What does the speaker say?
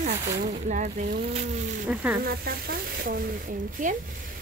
Las de una tapa son en 100.